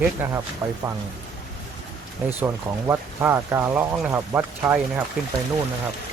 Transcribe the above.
ชรนะครับ ไปฝั่ง ในส่วนของวัดท่ากาล้องนะครับ วัดชัยนะครับ ขึ้นไปนู่นนะครับ